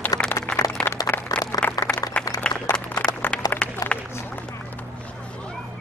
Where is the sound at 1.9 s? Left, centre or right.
Centre.